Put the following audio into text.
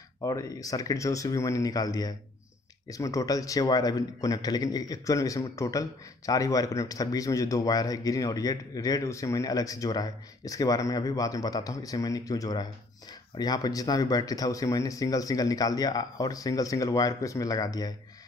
और सर्किट जो उसे भी मैंने निकाल दिया है। इसमें टोटल 6 वायर अभी कनेक्ट है, लेकिन एक्चुअल में इसमें टोटल 4 ही वायर कनेक्ट था। बीच में जो 2 वायर है ग्रीन और रेड, उसे मैंने अलग से जोड़ा है। इसके बारे में अभी बाद में बताता हूँ इसे मैंने क्यों जोड़ा है। और यहाँ पर जितना भी बैटरी था उसे मैंने सिंगल सिंगल निकाल दिया और single single wire को इसमें लगा दिया है।